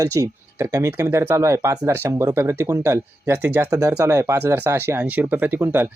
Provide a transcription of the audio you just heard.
तर कमीत कमी दर चालू आहे 5100 रुपये प्रति क्विंटल. जास्तीत जास्त दर चालू आहे 5680 रुपये प्रति क्विंटल.